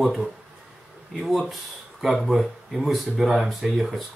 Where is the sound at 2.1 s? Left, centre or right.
Centre.